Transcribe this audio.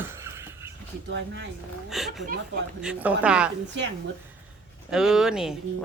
สิต่อยมาอยู่เพิ่นมาต่อยเพิ่น ต้องท่า เป็นแซงหมด เออนี่